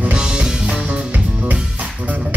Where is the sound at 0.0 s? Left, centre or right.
Centre.